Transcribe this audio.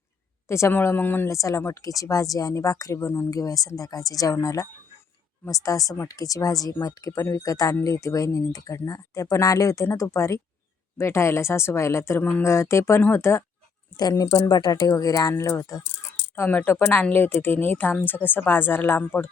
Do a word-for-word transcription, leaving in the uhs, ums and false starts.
त्याच्यामुळं मग म्हणलं चला मटकीची भाजी आणि भाकरी बनवून घेऊया संध्याकाळच्या जेवणाला. मस्त असं मटकीची भाजी, मटकी पण विकत आणली होती बहिणीने तिकडनं. ते पण आले होते ना दुपारी भेटायला सासूबाईला, तर मग ते पण होतं, त्यांनी पण बटाटे वगैरे आणलं होतं, टोमॅटो पण आणले होते त्यांनी. इथं आमचं कसं बाजार लांब पडतो.